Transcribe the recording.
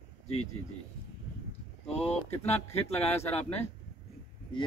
जी जी जी। तो कितना खेत लगाया सर आपने? ये।